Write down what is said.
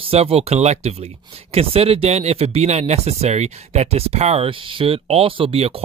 Several collectively. Consider then if it be not necessary that this power should also be acquired.